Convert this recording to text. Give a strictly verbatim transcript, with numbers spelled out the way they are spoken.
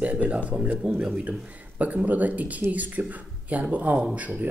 B bölü A formülü bulmuyor muydum? Bakın burada iki x küp, yani bu A olmuş oluyor.